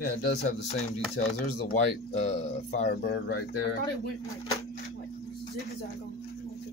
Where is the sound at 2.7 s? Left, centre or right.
Left.